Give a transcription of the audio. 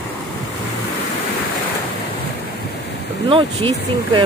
Дно чистенькое.